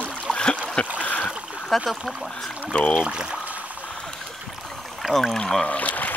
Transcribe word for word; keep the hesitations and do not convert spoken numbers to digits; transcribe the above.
Tato, popatrz. Dobra. O, ma.